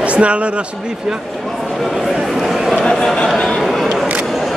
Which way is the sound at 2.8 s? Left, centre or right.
Centre.